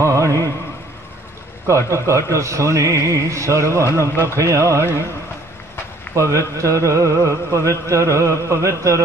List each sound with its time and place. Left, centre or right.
0.0 s music: right
1.7 s speech: right
6.1 s speech: right